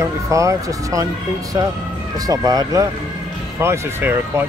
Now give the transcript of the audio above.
75, just tiny pizza. That's not bad, look. Prices here are quite